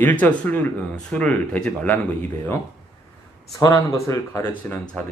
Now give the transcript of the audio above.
일절 술을 대지 말라는 거 입에요. 선한 것을 가르치는 자들.